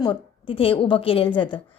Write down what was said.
तिथे उभं केलेलं जातं.